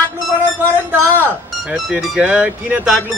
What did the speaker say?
ताक्नु पर्यो नि त। तेरिका किन ताक्नु?